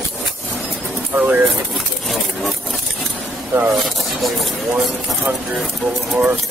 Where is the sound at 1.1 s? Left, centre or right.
Right.